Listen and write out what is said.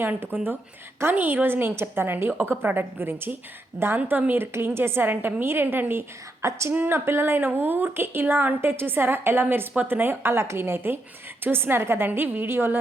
అంటుకుందో. కానీ ఈరోజు నేను చెప్తానండి ఒక ప్రోడక్ట్ గురించి. దాంతో మీరు క్లీన్ చేశారంటే మీరేంటండి, ఆ చిన్న పిల్లలైన ఊరికి ఇలా అంటే చూసారా ఎలా మెరిసిపోతున్నాయో, అలా క్లీన్ అయితే. చూస్తున్నారు కదండి వీడియోలో.